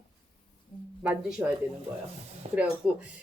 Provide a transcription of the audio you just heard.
만드셔야 되는 거예요. 그래갖고.